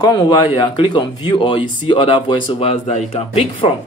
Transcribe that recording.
Come over here and click on view, or you see other voiceovers that you can pick from.